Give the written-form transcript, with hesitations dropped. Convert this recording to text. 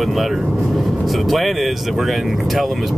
Wouldn't let her. So the plan is that we're going to tell them as